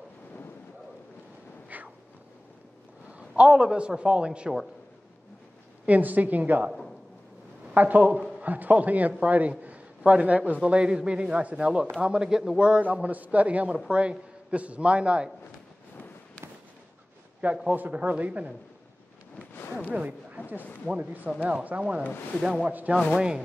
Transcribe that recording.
All of us are falling short in seeking God. I told Leanne Friday night was the ladies' meeting, and I said, now look, I'm going to get in the Word, I'm going to study, I'm going to pray. This is my night. Got closer to her leaving, and I just want to do something else. I want to sit down and watch John Wayne.